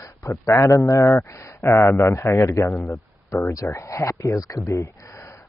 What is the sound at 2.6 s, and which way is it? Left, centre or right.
Speech, left.